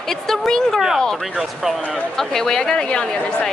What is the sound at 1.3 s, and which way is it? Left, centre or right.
Speech, centre.